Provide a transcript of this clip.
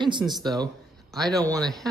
Instance though, I don't want to